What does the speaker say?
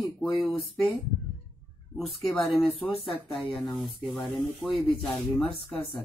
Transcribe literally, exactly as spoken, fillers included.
कोई उस पे उसके बारे में सोच सकता है या ना उसके बारे में कोई विचार विमर्श कर सकता।